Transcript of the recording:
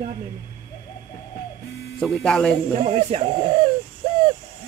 Xúc cái cát lên. Bằng cái xẻng.